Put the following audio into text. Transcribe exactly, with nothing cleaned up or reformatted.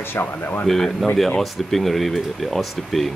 Shout ah, that one. Wait, wait, now they are all sleeping already. Wait, they are all sleeping.